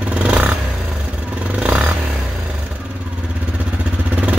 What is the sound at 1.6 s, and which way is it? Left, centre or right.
Vehicle, right.